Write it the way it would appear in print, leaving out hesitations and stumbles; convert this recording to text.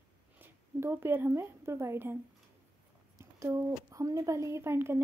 दो पेयर हमें प्रोवाइड हैं। तो हमने पहले ये फाइंड करना।